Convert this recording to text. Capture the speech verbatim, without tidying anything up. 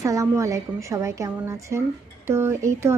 আসসালামু আলাইকুম, সবাই কেমন আছেন? তো এই তো।